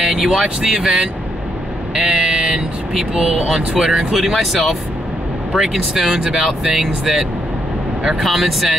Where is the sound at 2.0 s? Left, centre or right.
Centre.